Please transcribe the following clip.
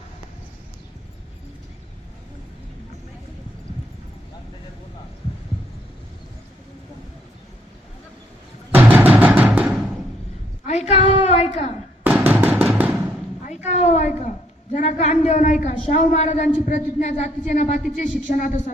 ऐका हो ऐका, ऐका हो ऐका, जरा कान देऊन ऐका. शाहू महाराजांची प्रतिज्ञा, जातीचे ना पातीचे, शिक्षणात.